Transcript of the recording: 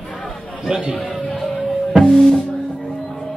Thank you.